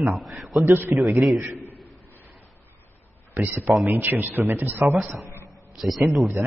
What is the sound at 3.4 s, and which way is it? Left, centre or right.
Speech, right.